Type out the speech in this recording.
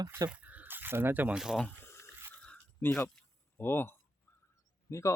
ใช่ เออน่าจะหมอนทอง นี่ครับ โอ้ นี่ก็